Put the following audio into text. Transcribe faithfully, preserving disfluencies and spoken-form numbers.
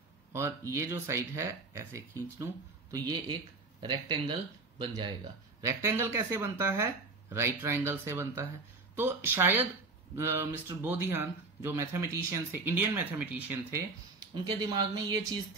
और ये जो साइड है ऐसे खींच लूं तो ये एक रेक्टेंगल बन जाएगा। रेक्टेंगल कैसे बनता है? राइट ट्रायंगल से बनता है। तो शायद मिस्टर बोधियान जो मैथमेटिशियन थे, इंडियन मैथमेटिशियन थे, उनके दिमाग में ये चीज।